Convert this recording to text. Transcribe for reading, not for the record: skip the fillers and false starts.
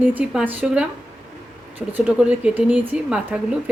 নিয়েছি 500 গ্রাম, ছোটো ছোটো করে কেটে নিয়েছি, মাথাগুলো।